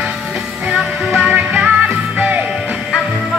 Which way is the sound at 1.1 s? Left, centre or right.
Right.